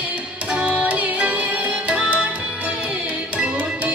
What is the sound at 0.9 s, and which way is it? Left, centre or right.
Music, right.